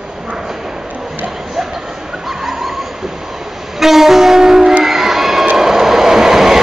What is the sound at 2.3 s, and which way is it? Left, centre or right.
Dog, centre.